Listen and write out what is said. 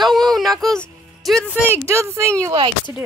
Go woo, Knuckles! Do the thing! Do the thing you like to do.